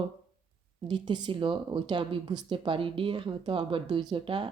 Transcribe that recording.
নিতেছিল ওইটা আমি বুঝতে পারিনি, হয়তো আমার ধৈর্যটা।